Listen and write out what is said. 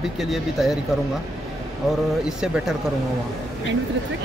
के लिए भी तैयारी करूँगा और इससे बेटर करूँगा वहाँ। And with Hrithik?